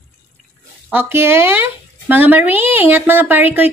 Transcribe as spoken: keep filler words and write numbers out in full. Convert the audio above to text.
Okay? Mga maring at mga parikoy.